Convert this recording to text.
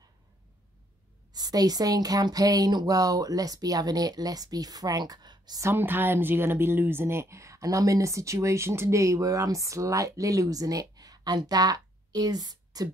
Stay Sane campaign. Well, let's be having it. Let's be frank. Sometimes you're going to be losing it. And I'm in a situation today where I'm slightly losing it. And that is to